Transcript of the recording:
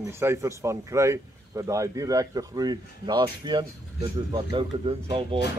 Die syfers van kry vir daai direkte groei na speen. Dit is wat nou gedoen sal word.